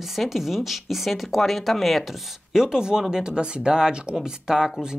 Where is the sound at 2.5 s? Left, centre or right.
Right.